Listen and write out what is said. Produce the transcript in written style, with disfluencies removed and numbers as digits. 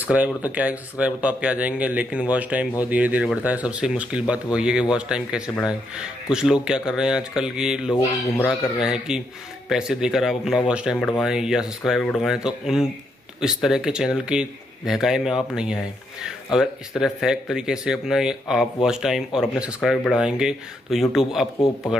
Subscriber तो क्या है, सब्सक्राइबर तो आपके आ जाएंगे, लेकिन वॉच टाइम बहुत धीरे धीरे बढ़ता है। सबसे मुश्किल बात वही है कि वॉच टाइम कैसे बढ़ाएं। कुछ लोग क्या कर रहे हैं आजकल की लोगों को गुमराह कर रहे हैं कि पैसे देकर आप अपना वॉच टाइम बढ़वाएं या सब्सक्राइबर बढ़वाएं, तो उन इस तरह के चैनल के बहकाए में आप नहीं आए। अगर इस तरह फेक तरीके से अपना आप वॉच टाइम और अपने सब्सक्राइबर बढ़ाएंगे तो यूट्यूब आपको पकड़।